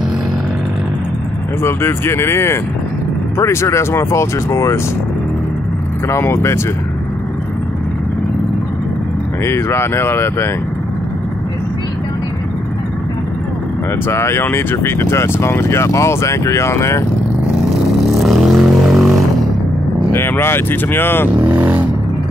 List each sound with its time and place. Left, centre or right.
1.6 s speech: left
6.0 s speech: left
9.4 s speech: left
14.0 s speech: left
18.2 s a sound: centre
20.1 s speech: left
21.5 s vehicle: right